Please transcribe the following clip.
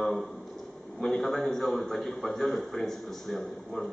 Мы никогда не делали таких поддержек, в принципе, с Леной. Может